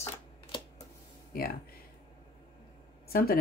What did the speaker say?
Yeah. Something